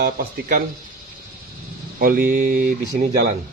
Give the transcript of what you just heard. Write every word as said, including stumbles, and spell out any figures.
Pastikan oli di sini jalan.